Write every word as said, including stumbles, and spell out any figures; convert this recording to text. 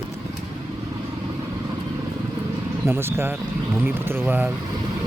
नमस्कार, भूमिपुत्र वाघ.